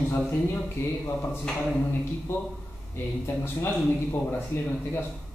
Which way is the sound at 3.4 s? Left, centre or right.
Left.